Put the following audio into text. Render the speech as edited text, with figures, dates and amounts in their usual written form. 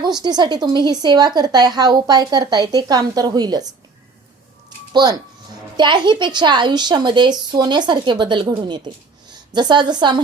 गोष्टीसाठी तुम्ही ही सेवा करताय, हा उपाय करताय, ते काम तर होईलच, पण त्याही पेक्षा आयुष्यामध्ये सोन्यासारखे बदल घडून येते. जसा जसा.